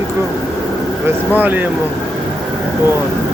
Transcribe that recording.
Висмалюємо. От.